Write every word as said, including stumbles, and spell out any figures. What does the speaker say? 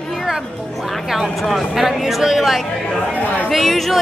Here I'm blackout drunk, and I'm usually like, they usually.